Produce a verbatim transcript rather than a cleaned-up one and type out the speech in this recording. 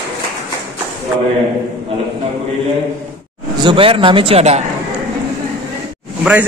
আলোচনা কৰিলে। Zubair नामिची आदा। ओमफ्राय।